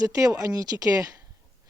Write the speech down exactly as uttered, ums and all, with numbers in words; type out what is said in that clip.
Позитив, ані тільки.